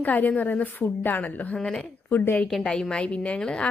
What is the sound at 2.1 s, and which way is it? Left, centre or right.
Speech, left.